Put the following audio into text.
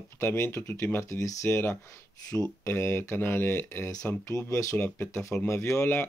Appuntamento tutti i martedì sera su canale SamTube, sulla piattaforma Viola.